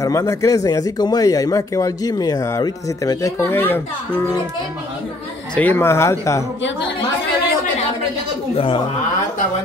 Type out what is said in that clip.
Hermanas crecen así como ella, y más que va al gym, hija. Ahorita si te metes con ella. Sí, más alta. Ajá.